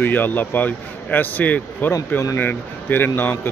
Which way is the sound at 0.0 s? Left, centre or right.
Left.